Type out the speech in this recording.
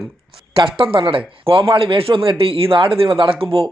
കഷ്ടം തന്നെ. കോമാളി വേഷമൊന്ന് കെട്ടി ഈ നാട് നിങ്ങൾ നടക്കുമ്പോൾ.